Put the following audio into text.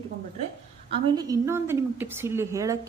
ಇಟ್ಕೊಂಡ್ಬಿಟ್ರೆ. ಆಮೇಲೆ ಇನ್ನೊಂದು ನಿಮ್ಗೆ ಟಿಪ್ಸ್ ಇಲ್ಲಿ ಹೇಳಕ್ಕೆ.